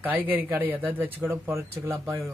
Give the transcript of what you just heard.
காய்கறி கடை ஏதாவது வச்சு கூட பொழைச்சிக்கலாம்ப்பா.